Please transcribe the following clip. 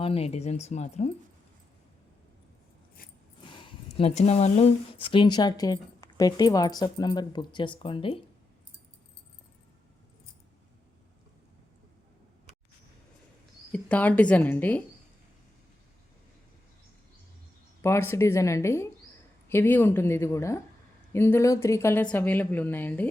బాగున్నాయి డిజైన్స్ మాత్రం. నచ్చిన వాళ్ళు స్క్రీన్ షాట్ పెట్టి వాట్సాప్ నెంబర్కి బుక్ చేసుకోండి. ఇది థర్డ్ డిజైన్ అండి, పార్ట్స్ డిజైన్ అండి. హెవీ ఉంటుంది ఇది కూడా. ఇందులో 3 కలర్స్ అవైలబుల్ ఉన్నాయండి.